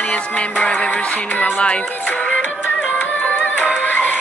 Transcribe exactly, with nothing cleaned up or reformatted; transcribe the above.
Funniest member I've ever seen in my life.